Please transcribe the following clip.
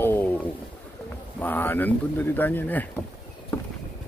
오, 많은 분들이 다니네.